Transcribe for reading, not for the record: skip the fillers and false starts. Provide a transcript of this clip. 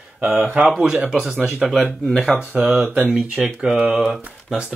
Chápu, že Apple se snaží takhle nechat ten míček na